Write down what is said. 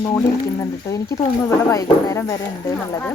വന്നുകൊണ്ടിരിക്കുന്നുണ്ട് കേട്ടോ. എനിക്ക് തോന്നുന്നു ഇവിടെ വൈകുന്നേരം വരെ ഉണ്ട് എന്നുള്ളത്.